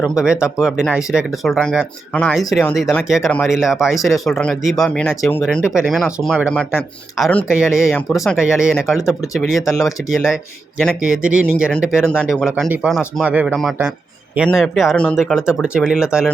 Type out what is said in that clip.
ரொம்பவே தப்பு அப்படின்னு ஐஸ்வர்யா கிட்ட சொல்கிறாங்க. ஆனால் ஐஸ்வர்யா வந்து இதெல்லாம் கேட்குற மாதிரி இல்லை. அப்போ ஐஸ்வர்யா சொல்கிறாங்க, தீபா மீனாட்சி உங்கள் ரெண்டு பேரையுமே நான் சும்மா விட மாட்டேன். அருண் கையாலேயே என் புருஷன் கையாலேயே என்னை கழுத்தை பிடிச்சி வெளியே தள்ள வச்சிட்டியல, எனக்கு எதிரி நீங்கள் ரெண்டு பேரும் தாண்டி, உங்களை கண்டிப்பாக நான் சும்மாவே விட மாட்டேன். என்னை எப்படி அருண் வந்து கழுத்தை பிடிச்சி வெளியில் தள்ள.